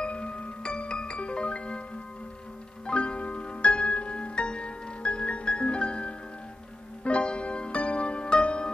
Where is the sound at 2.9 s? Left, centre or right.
Left.